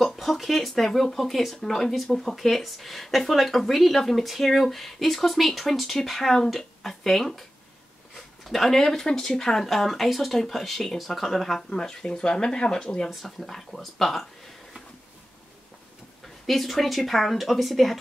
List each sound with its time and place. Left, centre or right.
0.0 s speech: centre
8.5 s speech: centre
13.1 s speech: centre
16.4 s speech: centre